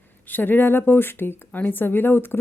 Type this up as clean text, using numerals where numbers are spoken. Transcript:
शरीराला पौष्टिक आणि चवीला उत्कृष्ट.